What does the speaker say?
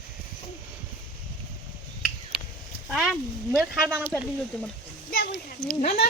মের খার বানা পেট বিল হচ্ছে। না না।